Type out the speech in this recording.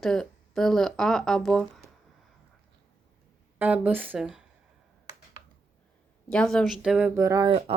ПЛА або АБС. Я завжди вибираю.